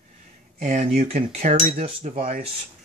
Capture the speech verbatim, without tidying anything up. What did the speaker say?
And you can carry this device.